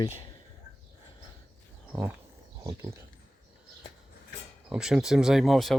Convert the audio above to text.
О, отут. В общем, цим займався.